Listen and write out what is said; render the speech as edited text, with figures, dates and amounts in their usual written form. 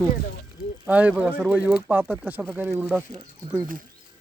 आहे बघा, सर्व युवक पाहतात कशा प्रकारे हुरडा होतोय तो.